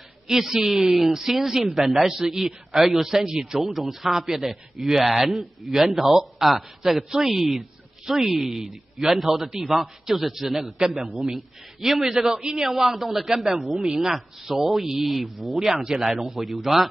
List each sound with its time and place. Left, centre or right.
0.3 s a man's voice: centre